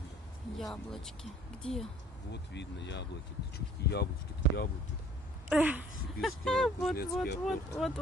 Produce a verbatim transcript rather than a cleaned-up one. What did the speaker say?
Яблочки. Где? Вот видно яблоки. Ты чё, какие яблочки-то, яблоки. Сибирский Вот, вот, вот, вот.